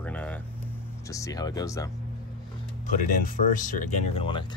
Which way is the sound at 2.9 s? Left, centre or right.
Left.